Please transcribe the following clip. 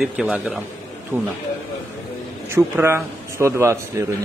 Килограмм туна. Чупра 120 лир.